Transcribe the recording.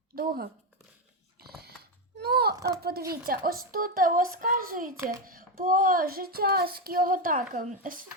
Друга. Ну, подивіться, ось тут розказується про життя Кіотака.